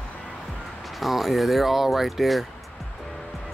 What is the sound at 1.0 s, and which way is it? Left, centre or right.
Speech, centre.